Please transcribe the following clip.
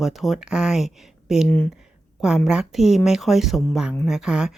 บ่โทษอ้าย เป็นความรักที่ไม่ค่อยสมหวังนะคะ